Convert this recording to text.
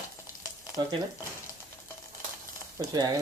ఓకేనా? కొంచెం.